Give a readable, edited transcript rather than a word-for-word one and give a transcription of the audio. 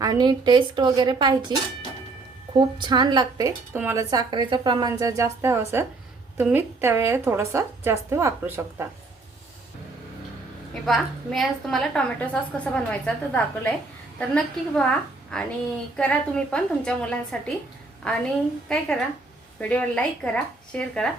आणि टेस्ट वगैरे पाहायची, खूप छान लागते. तुम्हाला साखरेचं प्रमाण जर जास्त हवं असेल तुम्ही त्यावेळी थोडंसं जास्त वापरू शकता. हे पहा, मी आज तुम्हाला टोमॅटो सॉस कसं बनवायचा तो दाखवलं आहे, तर नक्की पहा आणि करा तुम्ही पण तुमच्या मुलांसाठी. आणि काय करा, व्हिडिओ लाईक करा, शेअर करा.